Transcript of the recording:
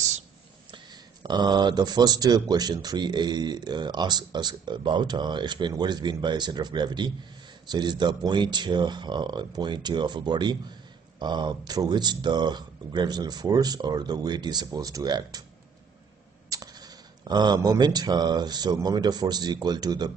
The first question 3a asks us about explain what is meant by center of gravity. So it is the point of a body through which the gravitational force or the weight is supposed to act. Moment, so moment of force is equal to the